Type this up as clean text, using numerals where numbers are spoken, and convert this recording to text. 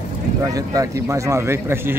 Então a gente está aqui mais uma vez prestigiando.